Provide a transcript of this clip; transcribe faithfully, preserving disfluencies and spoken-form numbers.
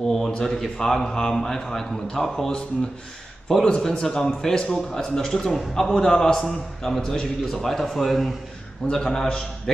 Und solltet ihr Fragen haben, einfach einen Kommentar posten. Folgt uns auf Instagram, Facebook, als Unterstützung Abo dalassen, damit solche Videos auch weiter folgen. Unser Kanal wächst.